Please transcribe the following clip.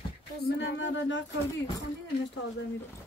من را لا کولی خوندی نش تازه میرو.